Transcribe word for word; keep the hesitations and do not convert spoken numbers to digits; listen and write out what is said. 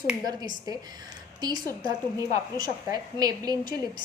सुंदर दिसते, तीसुद्धा तुम्ही वापरू शकताय. मेबलिनची लिपस्टिक.